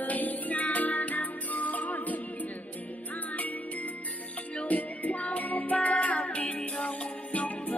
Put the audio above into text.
Xa đang có gì đợi ai, lục quang ba biển đông.